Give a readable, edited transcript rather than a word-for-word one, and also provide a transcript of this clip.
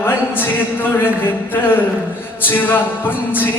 വഞ്ചി തുഴഞ്ഞിട്ട് ചിറപുഞ്ചി.